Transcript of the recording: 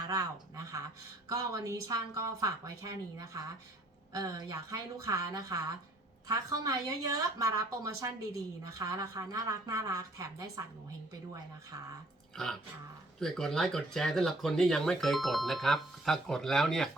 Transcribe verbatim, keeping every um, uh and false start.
เรานะคะ ก็วันนี้ช่างก็ฝากไว้แค่นี้นะคะ เอออยากให้ลูกค้านะคะทักเข้ามาเยอะๆ มารับโปรโมชั่นดีๆนะคะ ราคาน่ารักน่ารักแถมได้สัตว์โหงวเฮ้งไปด้วยนะคะ อ่า ค่ะ ช่วยกดไลค์กดแชร์สำหรับคนที่ยังไม่เคยกดนะครับ ถ้ากดแล้วเนี่ย